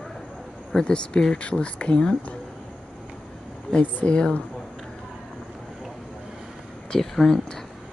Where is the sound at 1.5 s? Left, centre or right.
Left.